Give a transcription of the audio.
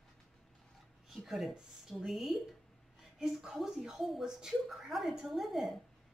He couldn't sleep. His cozy hole was too crowded to live in.